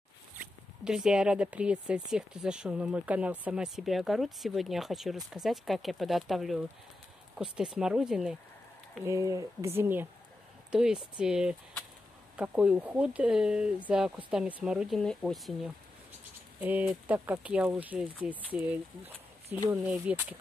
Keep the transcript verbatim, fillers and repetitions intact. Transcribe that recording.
Друзья, я рада приветствовать всех, кто зашел на мой канал «Сама себе огород». Сегодня я хочу рассказать, как я подготавливаю кусты смородины э, к зиме. То есть, э, какой уход э, за кустами смородины осенью. Э, так как я уже здесь э, зеленые ветки